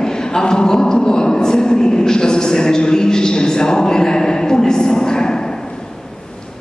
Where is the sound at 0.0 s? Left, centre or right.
Centre.